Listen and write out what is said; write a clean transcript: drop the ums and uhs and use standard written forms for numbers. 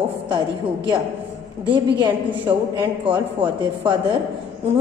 तारी हो गया। They began to shout and call for their father.